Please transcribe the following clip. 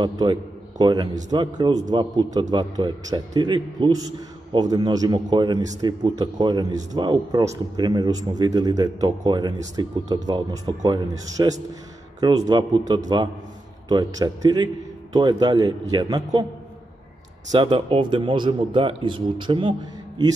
To je koren iz 2 kroz 2 puta 2, to je 4, plus ovde množimo koren iz 3 puta koren iz 2, u prošlom primjeru smo videli da je to koren iz 3 puta 2, odnosno koren iz 6, kroz 2 puta 2, to je 4, to je dalje jednako. Sada ovde možemo da izvučemo.